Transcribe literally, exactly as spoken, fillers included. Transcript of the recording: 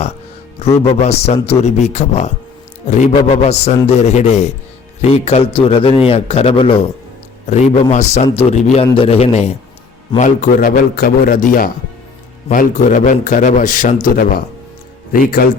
ரூபபா சந்து ரிபி கபா ரீபபா சந்து ரெஹடே ரீ கல்து ரதனிய கரபலோ ரீபமா சந்து ரிபியாந்த ரெஹனே மால்கு ரபல் கபோ ரதியா மால்கு ரபன் கரபா சந்து ரபா ரீ கல்.